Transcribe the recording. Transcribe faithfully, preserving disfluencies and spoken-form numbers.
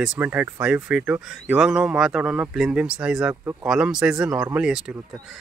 Basement height five feet. ಇವಾಗ ನಾವು ಮಾತಾಡೋಣ plinth beam size ಆಗ್ತು, column size normally ಎಷ್ಟಿರುತ್ತೆ.